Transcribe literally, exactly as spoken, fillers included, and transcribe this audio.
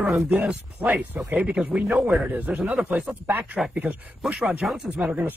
On this place, okay, because we know where it is. There's another place. Let's backtrack because Bushrod Johnson's men are going to